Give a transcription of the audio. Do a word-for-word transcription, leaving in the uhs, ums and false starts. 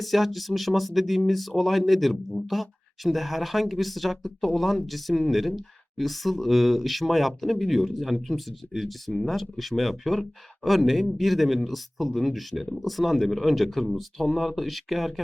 Siyah cisim ışıması dediğimiz olay nedir burada? Şimdi herhangi bir sıcaklıkta olan cisimlerin ısıl ışıma yaptığını biliyoruz. Yani tüm cisimler ışıma yapıyor. Örneğin bir demirin ısıtıldığını düşünelim. Isınan demir önce kırmızı tonlarda ışık yayarken